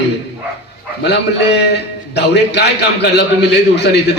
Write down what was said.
मला म्हणले, "धावरे, काय काम काढला तुम्ही? लय दिवसांनी इथे."